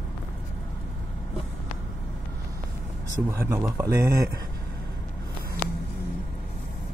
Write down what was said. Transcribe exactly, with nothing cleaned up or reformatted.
Subhanallah Pak Lek.